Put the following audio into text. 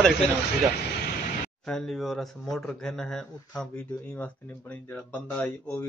فائنلی ویور اساں موٹر گھن آئے ہیں، اتھاں ویڈیو ایں واسطے نہیں بݨی، جیڑھا بندہ ہئی او وی۔